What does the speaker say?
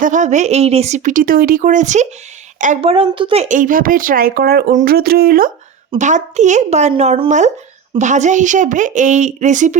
আলাদাভাবে এই রেসিপিটি তৈরি করেছি। একবার অন্তত এইভাবে ট্রাই করার অনুরোধ রইল। ভাত দিয়ে বা নর্মাল ভাজা হিসাবে এই রেসিপি।